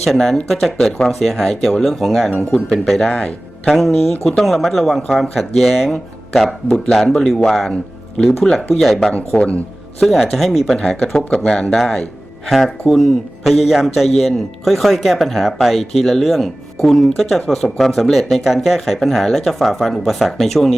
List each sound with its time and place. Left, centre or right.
0.0 s a man's voice: centre
3.1 s a man's voice: centre
3.7 s a man's voice: centre
6.7 s a man's voice: centre
10.8 s a man's voice: centre